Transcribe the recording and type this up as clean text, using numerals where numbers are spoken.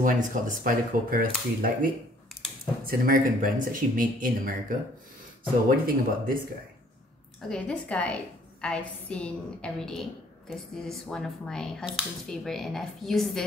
One is called the Spyderco Para 3 Lightweight. It's an American brand. It's actually made in America. So what do you think about this guy? Okay, this guy I've seen every day because this is one of my husband's favorite, and I've used this.